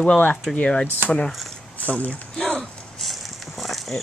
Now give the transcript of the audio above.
Will after you. I just want to film you.